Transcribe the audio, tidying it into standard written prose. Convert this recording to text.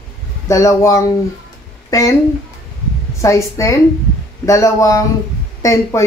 Dalawang 10, size 10, dalawang 10.